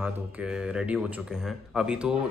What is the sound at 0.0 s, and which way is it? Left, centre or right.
Speech, centre.